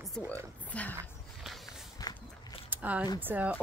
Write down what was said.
Woods. And